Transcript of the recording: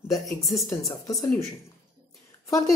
the existence of the solution. For this,